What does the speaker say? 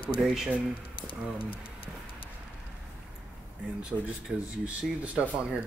Liquidation. And so just because you see the stuff on here